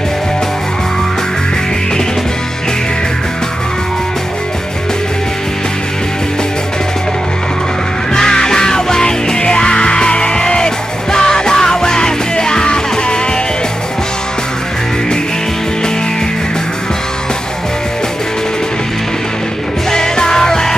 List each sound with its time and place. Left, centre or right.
8.1 s music: centre
19.9 s music: centre